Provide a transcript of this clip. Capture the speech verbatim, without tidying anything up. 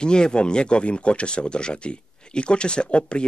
Gnjevom njegovim ko će se održati i ko će se oprijeti?